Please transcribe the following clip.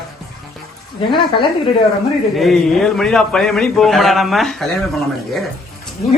எங்கடா கல்யாணத்துக்கு ரெடி ஆகிற மாதிரி ரெடி. ஏய், 7 மணிடா, 12 மணிக்கு போவோம்டா நம்ம. கல்யாணமே பண்ணலாமா எனக்கு?